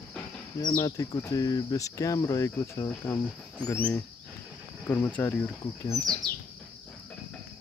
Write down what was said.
यहाँ माथिको चाहिँ बेस क्याम्प रहेको छ, काम गर्ने कर्मचारीहरूको क्याम्प।